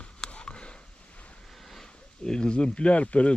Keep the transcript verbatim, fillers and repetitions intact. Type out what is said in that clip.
Екземпляр перед.